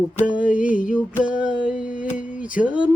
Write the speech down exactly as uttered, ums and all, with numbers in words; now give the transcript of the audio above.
ไกลอยู่ไกล ฉัน